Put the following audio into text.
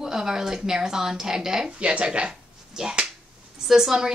Of our like marathon tag day. Yeah, tag day. Yeah. So this one we're